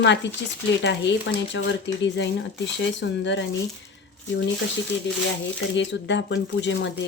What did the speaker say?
मातीचीच plate आहे, पण याच्यावरती डिझाईन अतिशय सुंदर आणि युनिक अशी केलेली आहे. तर हे सुद्धा आपण पूजेमध्ये.